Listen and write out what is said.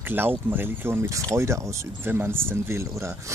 Glauben, Religion mit Freude ausüben, wenn man es denn will, oder